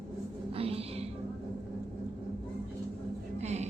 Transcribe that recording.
Ay. Ay.